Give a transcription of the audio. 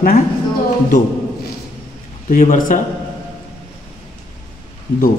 कितना है? 2। तो ये वर्षा 2।